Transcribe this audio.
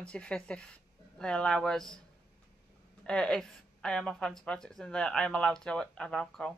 25th if they allow us. If I am off antibiotics and I am allowed to have alcohol.